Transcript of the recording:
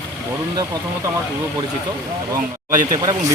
বরুণদা প্রথমত আমার পূর্ব পরিচিত এবং বলা যেতে পারে এবং।